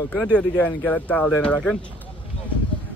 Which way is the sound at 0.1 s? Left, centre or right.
Centre.